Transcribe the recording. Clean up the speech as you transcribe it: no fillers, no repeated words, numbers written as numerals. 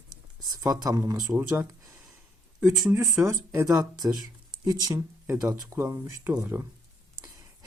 Sıfat tamlaması olacak. Üçüncü söz edattır. İçin edat kullanılmış, doğru.